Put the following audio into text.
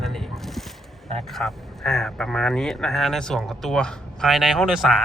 นั่นเอง นะครับประมาณนี้นะฮะในส่วนของตัวภายในห้องโดยสาร